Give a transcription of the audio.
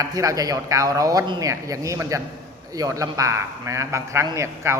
ที่เราจะหยอดกาวร้อนเนี่ยอย่างนี้มันจะหยอดลำบากนะบางครั้งเนี่ยกาว